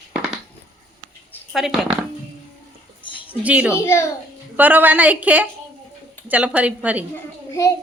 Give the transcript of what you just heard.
ફરી ફેંકો. 0. પરોવાના એક ખે. ચલો, ફરી ફરી.